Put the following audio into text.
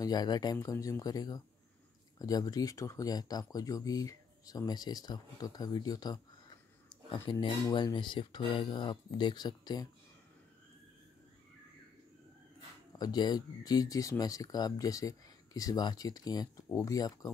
ज़्यादा time consume करेगा। और जब रीस्टोर हो जाए तो आपका जो भी सब मैसेज था, फ़ोटो था, वीडियो था, आपके नए मोबाइल में शिफ्ट हो जाएगा, आप देख सकते हैं। और जिस जिस मैसेज का आप जैसे किसी बातचीत किए हैं तो वो भी आपका।